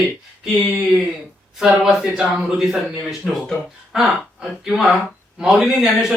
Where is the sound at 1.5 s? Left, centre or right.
Centre.